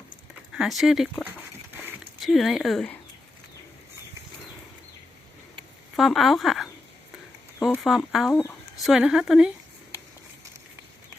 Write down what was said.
หาชื่อดีกว่า ชื่อไหนเอ่ย ฟอร์มเอาค่ะ โอฟอร์มเอาสวยนะคะตัวนี้